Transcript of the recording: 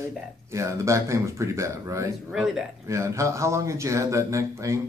Really bad. Yeah, the back pain was pretty bad, right? It was really bad. Yeah, and how long had you had that neck pain?